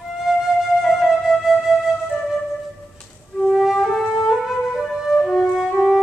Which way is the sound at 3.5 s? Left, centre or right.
Centre.